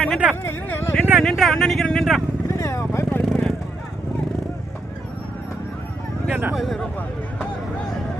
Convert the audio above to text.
நின்றா நின்றா நின்றா, அண்ணன் நிற்கிறேன், நின்றா. இங்க.